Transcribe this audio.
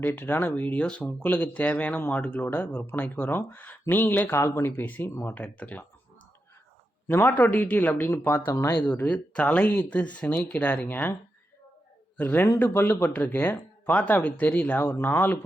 அப்டேட்டடான videos உங்களுக்கு தேவையான மாடுகளோட விற்பனைக்கு வரும். நீங்களே கால் பண்ணி பேசி மாட்டை எடுத்துக்கலாம். இந்த மாட்டோட டீட்டெயில் அப்படின்னு பார்த்தோம்னா, இது ஒரு தலையீத்து சினை கிடாரிங்க. 2 பல்லு பட்டிருக்கு. பார்த்தா அப்படி தெரியல, ஒரு 4.